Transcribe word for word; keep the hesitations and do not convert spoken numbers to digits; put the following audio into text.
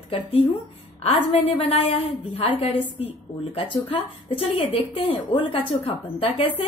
करती हूँ। आज मैंने बनाया है बिहार का रेसिपी ओल का चोखा। तो चलिए देखते हैं ओल का चोखा बनता कैसे।